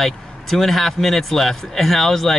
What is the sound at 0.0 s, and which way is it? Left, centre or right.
A man's voice, centre.